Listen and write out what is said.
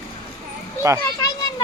ไป ใช้เงิน